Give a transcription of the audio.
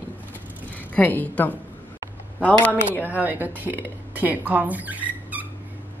可以移动。然后外面也还有一个铁框。